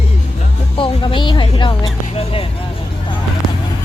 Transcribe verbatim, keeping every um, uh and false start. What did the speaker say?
ลูกโป่งก็มีหอยพี่น้องเลย